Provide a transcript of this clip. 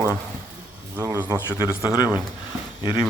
Взяли з нас 400 гривень і рівень.